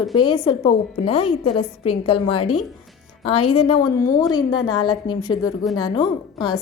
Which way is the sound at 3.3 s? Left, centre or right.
Left.